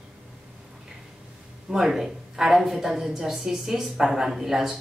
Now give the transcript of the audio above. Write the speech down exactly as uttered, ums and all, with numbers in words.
Molt bé, ara hem fet els exercicis per ventilar els